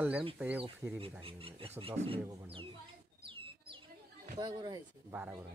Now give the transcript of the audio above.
लेम तऽ एगो फ्री मिलाई, 110 में एगो बंडल। कय गो रहै छै? 12 गो।